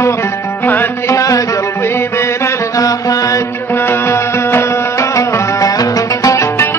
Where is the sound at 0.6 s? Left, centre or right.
Left.